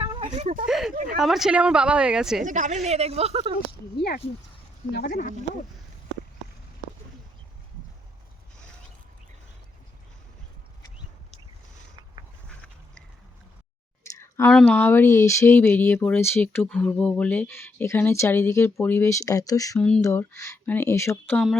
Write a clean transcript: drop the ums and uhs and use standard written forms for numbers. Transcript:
আমার ছেলে আমার বাবা হয়ে গেছে। গ্রামের মেয়ে দেখবো। আমরা মামাবাড়ি এসেই বেরিয়ে পড়েছি একটু ঘুরবো বলে। এখানে চারিদিকের পরিবেশ এত সুন্দর, মানে এসব তো আমরা।